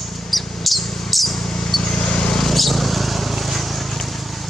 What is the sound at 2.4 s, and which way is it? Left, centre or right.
Vehicle, centre.